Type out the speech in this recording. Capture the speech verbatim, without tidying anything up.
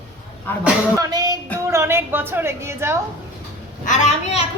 আর ভালো অনেক দূর, অনেক বছর এগিয়ে যাও। আর আমিও এখন।